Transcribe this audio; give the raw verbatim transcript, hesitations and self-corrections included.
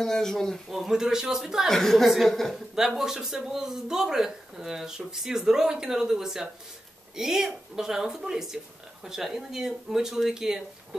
Жены. О, ми, до речі, вас вітаємо, хлопці. Дай Бог, щоб все було добре, е, щоб всі здоровенькі народилися. І бажаємо футболістів. Хоча іноді ми, чоловіки,